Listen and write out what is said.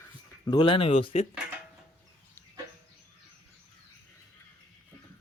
ढोल आहे ना व्यवस्थित?